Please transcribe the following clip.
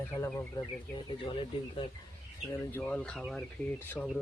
দেখালাম আপনাদেরকে এই জলের ট্যাঙ্কার, সেখানে জল, খাবার, ফিড সব।